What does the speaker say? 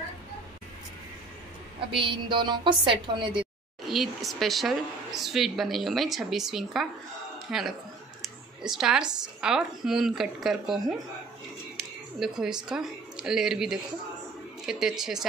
अभी इन दोनों को सेट होने दे। ईद स्पेशल स्वीट बनाई हूँ मैं 26वीं का। हाँ देखो स्टार्स और मून कट कर को हूँ। देखो इसका लेयर भी देखो कितने अच्छे से।